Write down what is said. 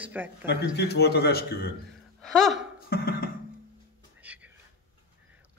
Nekünk itt volt az esküvőn. Ha!